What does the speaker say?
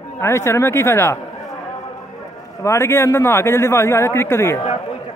ایویں شرم ہے، کی فائدہ؟ وڑ کے اندر نہا کے جلدی واپس آ جا، کی دقت ہے؟